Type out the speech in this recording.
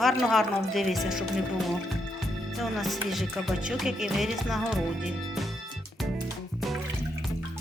Гарно-гарно обдивися, щоб не було. Це у нас свіжий кабачок, який виріс на городі.